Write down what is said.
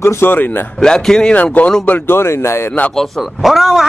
Garsooraynaa, laakiin inaan go'nun baan doonaynaa na aqoonsada. Horaan.